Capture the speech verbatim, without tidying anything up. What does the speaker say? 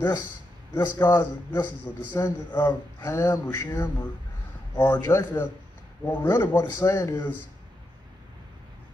This this guy, this is a descendant of Ham or Shem or, or Japheth. Well, really what it's saying is